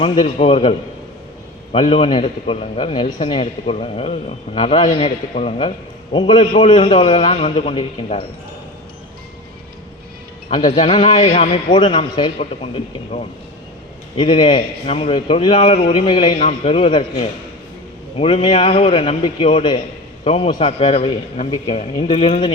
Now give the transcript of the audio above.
அமர்ந்திருப்பவர்கள் வள்ளுவன் எடுத்துக்கொள்ளுங்கள், நெல்சனை எடுத்துக்கொள்ளுங்கள், நடராஜனை எடுத்துக்கொள்ளுங்கள், உங்களைப் போல் இருந்தவர்கள் தான் வந்து கொண்டிருக்கின்றார்கள். அந்த ஜனநாயக அமைப்போடு நாம் செயல்பட்டு கொண்டிருக்கின்றோம். இதிலே நம்முடைய தொழிலாளர் உரிமைகளை நாம் பெறுவதற்கு முழுமையாக ஒரு நம்பிக்கையோடு தொமுச பேரவை நம்பிக்கை வேண்டும். இன்றிலிருந்து.